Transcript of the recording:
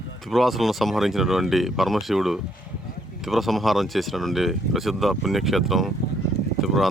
త్రిపురాసులను సంహరించినటువంటి పరమశివుడు త్రిపుర సంహారం చేసినటువంటి ప్రసిద్ధ పుణ్యక్షేత్రం త్రిపుర.